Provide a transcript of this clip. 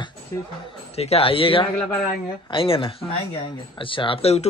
ठीक है, आइएगा, अगला बार आएंगे। आएंगे ना? आएंगे आएंगे। अच्छा, आपका यूट्यूब।